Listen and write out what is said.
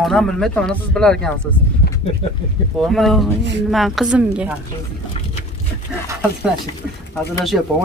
Odam bilmaydi, mana siz bilar ekansiz. To'g'rimi? Yo'q, endi man qizimga. Hazillashyapman.